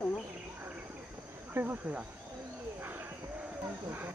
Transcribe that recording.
很好吃啊。